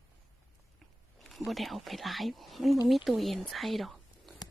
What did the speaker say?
บ่ได้เอาไปหลาย มันบ่มีตู้เย็นใส่ดอก